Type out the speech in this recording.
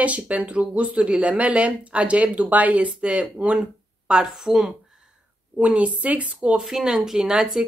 Și pentru gusturile mele, Ajayeb Dubai este un parfum unisex cu o fină înclinație.